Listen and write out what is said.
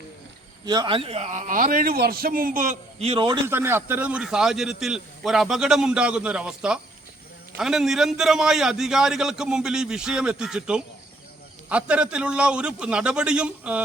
6-7 വർഷം മുമ്പ് ഈ റോഡിൽ തന്നെ അത്തരം ഒരു സാഹചര്യത്തിൽ ഒരു അപകടമുണ്ടാകുന്ന ഒരവസ്ഥ. അങ്ങനെ നിരന്തരമായി അധികാരികൾക്ക് മുമ്പിൽ ഈ വിഷയം എത്തിച്ചിട്ടും അത്തരത്തിലുള്ള ഒരു നടപടിയും.